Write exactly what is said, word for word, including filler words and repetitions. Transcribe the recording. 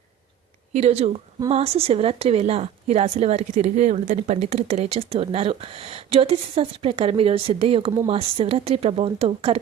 ఈరోజు మాస శివరాత్రి వేళ ఈ రాశుల వారికి తిరిగి ఉండదని పండితులు తెలియజేస్తూ ఉన్నారు. జ్యోతిష శాస్త్ర ప్రకారం ఈరోజు సిద్ధయోగము, మాస శివరాత్రి ప్రభావంతో.